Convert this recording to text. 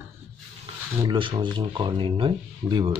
মূল্য সংযোজন কর নির্ণয় বিবরণ।